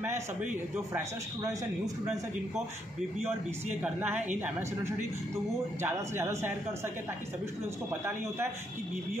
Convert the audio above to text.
मैं सभी जो फ्रेशर स्टूडेंट्स हैं, न्यू स्टूडेंट्स हैं, जिनको बीबीए और बीसीए करना है इन MS university, तो वो ज़्यादा से ज़्यादा शेयर कर सके, ताकि सभी स्टूडेंट्स को पता नहीं होता है कि बीबीए।